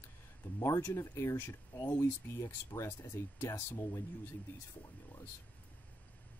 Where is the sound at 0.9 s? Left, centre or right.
Left.